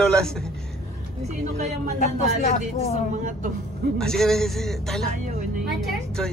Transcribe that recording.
Last. Sino kaya mananalo dito sa mga to? Ah, sige, sige, sige. Tyler. Ayaw na My turn? Try.